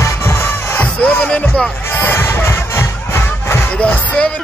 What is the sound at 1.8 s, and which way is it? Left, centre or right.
Music, left.